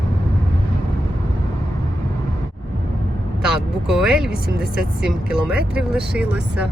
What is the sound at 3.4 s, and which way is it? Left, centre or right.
Speech, centre.